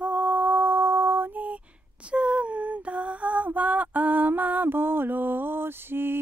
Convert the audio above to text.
に摘んだは幻。